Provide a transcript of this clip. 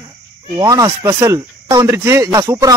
Onam special வந்துருச்சு, சூப்பரா.